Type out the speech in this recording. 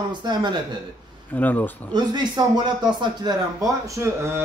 Amal etadi. Ana do'stlar. O'zbekiston bo'ylab доставка lar ham bor. Shu.